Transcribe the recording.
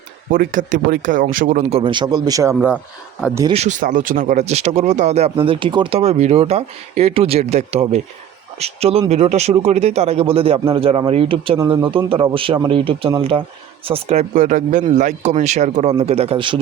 পরীক্ষার্থী পরীক্ষায় অংশগ্রহণ করবেন, সকল বিষয়ে আমরা ধীরে সুস্থে আলোচনা করার চেষ্টা করব। তাহলে আপনাদের কি করতে হবে? ভিডিওটা A to Z দেখতে হবে। চলুন, ভিডিওটা শুরু করে দিই। তার আগে বলে দিই, আপনারা যারা আমার ইউটিউব চ্যানেলে নতুন, তারা অবশ্যই আমার ইউটিউব চ্যানেলটা সাবস্ক্রাইব করে রাখবেন, like, comment, share করে অন্যকে দেখার সুযোগ।